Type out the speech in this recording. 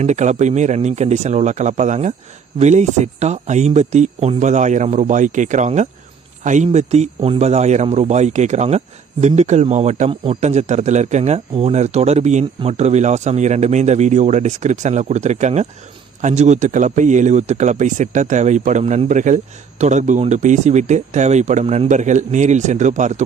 ரெண்டு கலப்பையுமே ரன்னிங் கண்டிஷனில் உள்ள கலப்பை தாங்க. விலை செட்டாக 59,000 ரூபாய் கேட்குறாங்க. 59,000 ரூபாய் கேட்குறாங்க. திண்டுக்கல் மாவட்டம் ஒட்டஞ்சத்திரத்தில் இருக்குங்க. ஓனர் தொடர்பு எண் மற்றும் விலாசம் இரண்டுமே இந்த வீடியோவோட டிஸ்கிரிப்ஷனில் கொடுத்துருக்காங்க. 5 கொத்து கலப்பை 7 கொத்து கலப்பை செட்டாக தேவைப்படும் நண்பர்கள் தொடர்பு கொண்டு பேசிவிட்டு தேவைப்படும் நண்பர்கள் நேரில் சென்று பார்த்து.